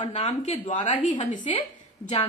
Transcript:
और नाम के द्वारा ही हम इसे जान।